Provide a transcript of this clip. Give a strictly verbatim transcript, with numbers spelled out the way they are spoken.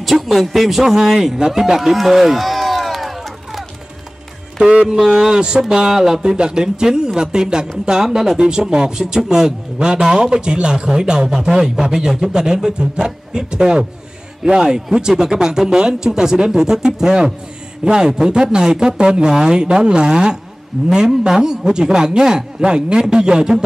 Chúc mừng team số hai là team đạt điểm mười. Team số ba là team đạt điểm chín và team đạt điểm tám đó là team số một. Xin chúc mừng. Và đó mới chỉ là khởi đầu mà thôi. Và bây giờ chúng ta đến với thử thách tiếp theo. Rồi, quý chị và các bạn thân mến, chúng ta sẽ đến thử thách tiếp theo. Rồi, thử thách này có tên gọi đó là ném bóng, quý chị các bạn nhé. Rồi, ngay bây giờ chúng ta